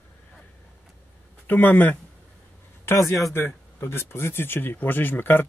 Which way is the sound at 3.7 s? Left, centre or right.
Left.